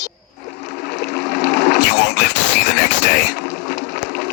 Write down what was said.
You won't live to see the next day.